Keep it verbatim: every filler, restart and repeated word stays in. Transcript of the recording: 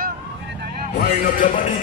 Wind up your body.